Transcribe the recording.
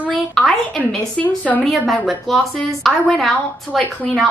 I am missing so many of my lip glosses. I went out to like clean out